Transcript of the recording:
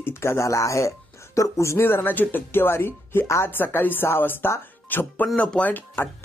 इतका झाला आहे. तर उजनी धरणाची टक्केवारी ही आज सकाळी 6 वाजता 56.58.